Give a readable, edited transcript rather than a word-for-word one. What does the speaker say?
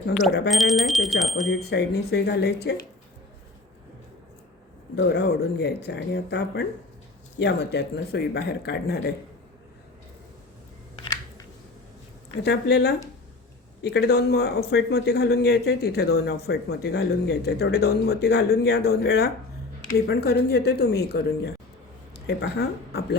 दोरा बाहेर आला आहे, त्याच्या अपोजिट साईडनी सुई घालायची, दोरा ओढून घ्यायचा आणि आता आपण या मोत्यातनं सुई बाहेर काढणार आहे. आता आपल्याला इकडे दोन ऑफ व्हाईट मोती घालून घ्यायचे, तिथे दोन ऑफ व्हाईट मोती घालून घ्यायचे. तेवढे दोन मोती घालून घ्या दोन वेळा. मी पण करून घेते, तुम्हीही करून घ्या. हे पहा, आपला.